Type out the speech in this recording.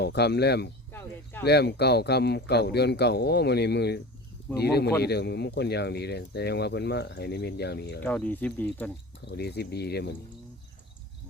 ค่ำแรม 9 เดือน 9 แรม 9 ค่ำ 9 เดือน 9 โอ้ มื้อนี้มื้อดีเด้อ มื้อนี้เด้อ มื้อมงคลอย่างดีเลย แสดงว่าเพิ่นมาให้นิมิตอย่างดีแล้ว 9 ดี 10 ดีต้น 9 ดี 10 ดีเด้อมื้อนี้